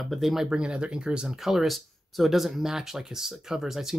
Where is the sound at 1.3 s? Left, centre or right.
Centre.